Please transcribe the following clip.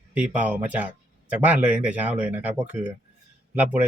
ตีเป่ามาจากบ้านเลยตั้งแต่เช้าเลยนะครับ ก็คือ รับผู้โดย